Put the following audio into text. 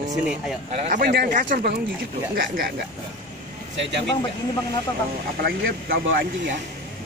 Sini, ayo. Abang jangan kasar, Bang, gigit loh. Enggak. Saya jamin. Bang, begini Bang, kenapa Bang? Oh, apalagi dia kalau bawa anjing ya.